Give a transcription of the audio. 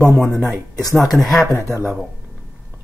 Bum on the night. It's not going to happen at that level.